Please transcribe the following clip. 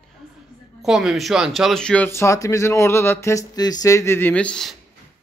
Kombimiz şu an çalışıyor. Saatimizin orada da test dediğimiz.